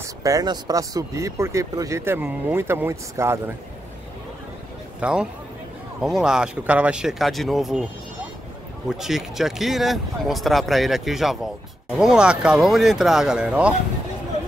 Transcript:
As pernas pra subir, porque pelo jeito é muita, muita escada, né? Então, vamos lá. Acho que o cara vai checar de novo o ticket aqui, né? Mostrar pra ele aqui e já volto. Vamos lá, cara. Vamos de entrar, galera, ó.